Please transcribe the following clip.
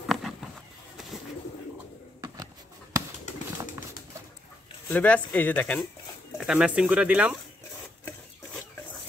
ব্যাস, এই যে দেখেন একটা ম্যাচিং করে দিলাম।